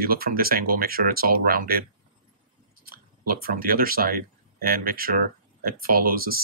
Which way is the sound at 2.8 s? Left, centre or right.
Right.